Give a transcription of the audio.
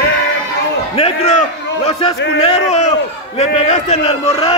Necro, no seas culero. Le pegaste en la almorrana.